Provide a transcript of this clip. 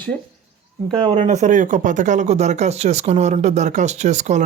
ఇంకా ఎవరైనా సరే ఈ యొక్క పథకాలకు దరఖాస్తు చేసుకుని వారుంటే దరఖాస్తు చేసుకోవాలి.